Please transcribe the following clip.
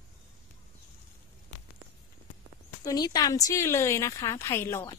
ตัวนี้ตามชื่อเลยนะคะ ไผ่หลอด